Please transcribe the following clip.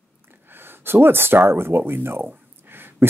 So let's start with what we know. We